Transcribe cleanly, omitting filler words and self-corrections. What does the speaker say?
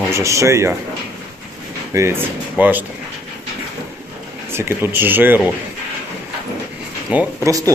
Вже шия. Дивіться, бачите. Скільки тут жиру. Ну, ростуть.